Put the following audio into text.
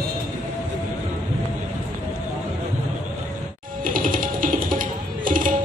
(no speech)